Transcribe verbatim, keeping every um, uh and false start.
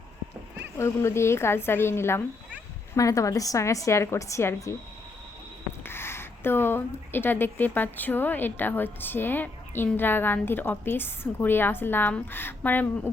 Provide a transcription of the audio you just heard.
ওইগুলো দিয়েই কাজ চালিয়ে নিলাম, মানে তোমাদের সঙ্গে শেয়ার করছি আর কি। তো এটা দেখতে পাচ্ছ, এটা হচ্ছে ইন্দিরা গান্ধীর অফিস। ঘুরে আসলাম, মানে।